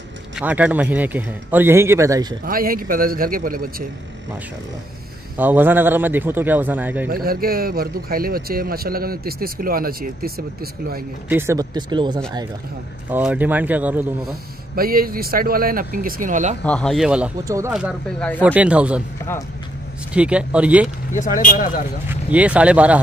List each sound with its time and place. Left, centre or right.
0.4 s a man's voice: centre
2.4 s a man's voice: right
5.4 s a man's voice: centre
7.1 s a man's voice: right
11.2 s a man's voice: centre
13.1 s a man's voice: centre
14.8 s a man's voice: right
16.6 s speech: centre
17.7 s speech: centre
20.1 s speech: centre
21.1 s speech: left
22.1 s speech: centre